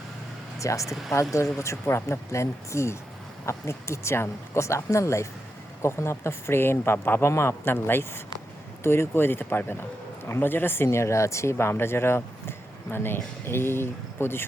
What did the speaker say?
যে আজ থেকে 5-10 বছর পর আপনার প্ল্যান কী, আপনি কী চান। কজ আপনার লাইফ কখনো আপনার ফ্রেন্ড বা বাবা মা আপনার লাইফ তৈরি করে দিতে পারবে না। আমরা যারা সিনিয়ররা আছি বা আমরা যারা মানে এই পজিশন।